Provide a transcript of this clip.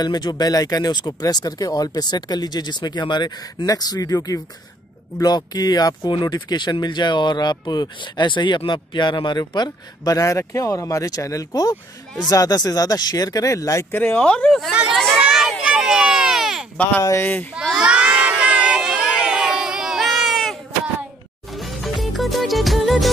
में जो bell icon है उसको प्रेस करके ऑल पे सेट कर लीजिए, जिसमें कि हमारे नेक्स्ट वीडियो की ब्लॉग की आपको नोटिफिकेशन मिल जाए। और आप ऐसे ही अपना प्यार हमारे ऊपर बनाए रखें और हमारे चैनल को ज़्यादा से ज़्यादा शेयर करें, लाइक करें और सब्सक्राइब करें। बाय। देखो तुझे।